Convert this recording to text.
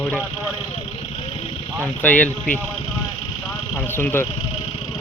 यांचा LP आणि सुंदर.